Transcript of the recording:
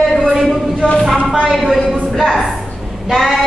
2007 sampai 2011 dan